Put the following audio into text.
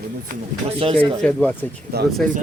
В одну ціну. І це 20. Да, Бруселька.